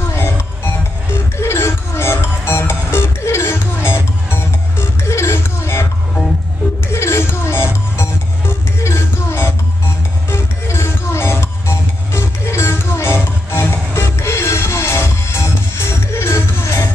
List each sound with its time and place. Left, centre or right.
0.1 s music: left
6.9 s music: left